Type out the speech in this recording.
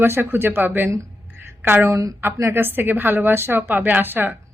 ভালোবাসা খুঁজে পাবেন, কারণ আপনার কাছ থেকে ভালোবাসা পাবে আশা।